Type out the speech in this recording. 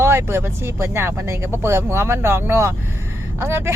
ยเปิดบัญชีเปิดยากปานใดก็บ่เปิดหัวมันดอกเนาะ เอาเงินไป